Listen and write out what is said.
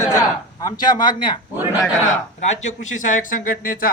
आमच्या मागण्या. राज्य कृषी सहाय्यक संघटनेचा.